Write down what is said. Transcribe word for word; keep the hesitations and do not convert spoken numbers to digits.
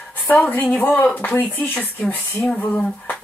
Стал для него поэтическим символом.